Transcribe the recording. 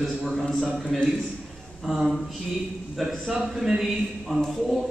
His work on subcommittees. The subcommittee on the whole